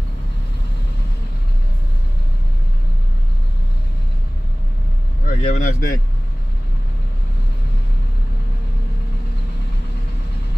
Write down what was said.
All right, you have a nice day.